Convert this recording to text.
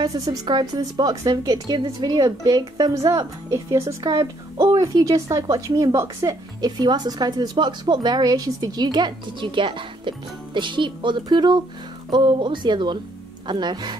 Guys are subscribed to this box, don't forget to give this video a big thumbs up if you're subscribed, or if you just like watching me unbox it. If you are subscribed to this box, what variations did you get? Did you get the sheep or the poodle, or what was the other one? I don't know.